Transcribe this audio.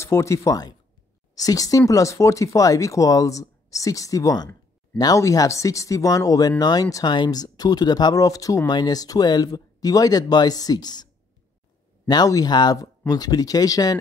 45. 16 plus 45 equals 61. Now we have 61 over 9 times 2 to the power of 2 minus 12 divided by 6. Now we have multiplication.